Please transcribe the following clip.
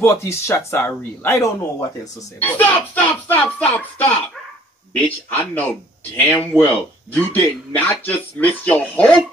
But his shots are real. I don't know what else to say. Stop, stop, stop, stop, stop! Bitch, I know damn well you did not just miss your whole